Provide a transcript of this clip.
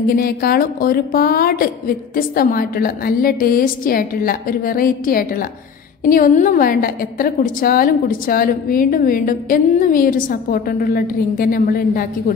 ഡ്രിങ്കിനേക്കാളും ഒരുപാട് വ്യത്യസ്തമായിട്ടുള്ള നല്ല ടേസ്റ്റി ആയിട്ടുള്ള ഒരു വെറൈറ്റി ആയിട്ടുള്ള, ഇനി ഒന്നും വേണ്ട, എത്ര കുടിച്ചാലും കുടിച്ചാലും വീണ്ടും വീണ്ടും എന്നും ഈ ഒരു സപ്പോർട്ട് കൊണ്ടുള്ള ഡ്രിങ്ക് നമ്മൾ ഉണ്ടാക്കി.